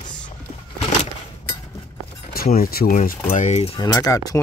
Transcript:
22-inch blades, and I got